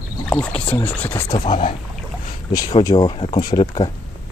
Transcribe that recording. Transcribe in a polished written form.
Główki są już przetestowane. Jeśli chodzi o jakąś rybkę.